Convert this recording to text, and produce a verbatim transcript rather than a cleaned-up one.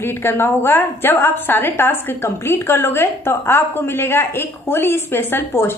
Complete करना होगा। जब आप सारे टास्क कंप्लीट कर लोगे तो आपको मिलेगा एक होली स्पेशल पोस्ट।